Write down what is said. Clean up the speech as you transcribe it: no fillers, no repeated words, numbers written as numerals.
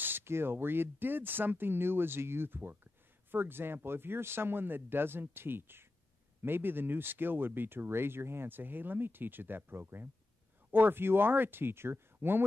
Skill where you did something new as a youth worker. For example, if you're someone that doesn't teach, maybe the new skill would be to raise your hand and say, hey, let me teach at that program. Or if you are a teacher, when